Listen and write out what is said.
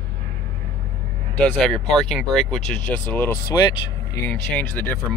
It does have your parking brake, which is just a little switch. You can change the different